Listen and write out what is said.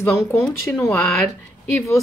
Vão continuar e